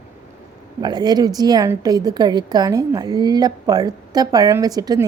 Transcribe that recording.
വളരെ രുചിയാണ് കേട്ടോ ഇത് കഴിക്കാൻ. നല്ല പഴുത്ത പഴം വെച്ചിട്ട്.